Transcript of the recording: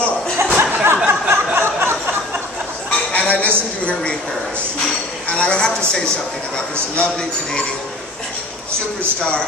And I listened to her rehearse, and I have to say something about this lovely Canadian superstar.